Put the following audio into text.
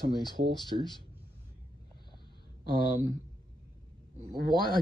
Some of these holsters. Why I